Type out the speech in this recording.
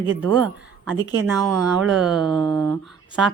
ಆಗಿದ್ವು. ಅದಕ್ಕೆ ನಾವು ಅವಳು ಸಾಕು.